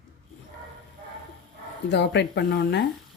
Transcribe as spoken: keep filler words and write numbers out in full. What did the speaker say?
இதை ஆப்ரேட் பண்ணோடனே.